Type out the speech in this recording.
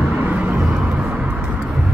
(no speech)